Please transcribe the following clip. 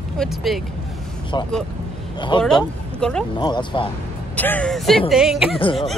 What's big? Shut up. Gordo? Gordo? No, that's fat. Same thing.